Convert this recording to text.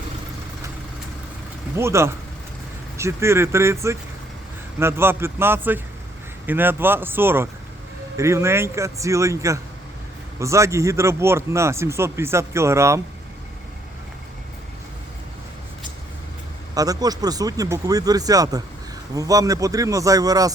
Буда 4,30 на 2,15 і на 2,40. Рівненька, ціленька. Ззаді гідроборт на 750 кг. А також присутні бокові дверцята. Вам не потрібно зайвий раз.